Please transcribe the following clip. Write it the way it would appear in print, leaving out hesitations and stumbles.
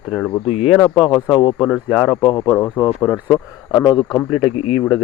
ಹೇಳ್ಬೋದು. ಏನಪ್ಪ ಹೊಸ ಓಪನರ್ಸ್, ಯಾರಪ್ಪ ಹೊಸ ಓಪನರ್ಸು ಅನ್ನೋದು ಕಂಪ್ಲೀಟಾಗಿ ಈ ವಿಡಿಯೋದಲ್ಲಿ.